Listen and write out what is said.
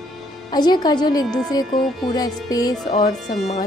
अजय काजोल एक दूसरे को पूरा स्पेस और सम्मान।